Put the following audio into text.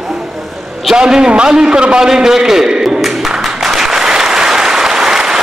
जानी माली कुर्बानी दे के।